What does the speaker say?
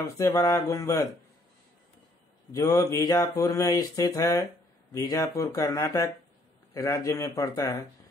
सबसे बड़ा गुंबद जो बीजापुर में स्थित है, बीजापुर कर्नाटक राज्य में पड़ता है।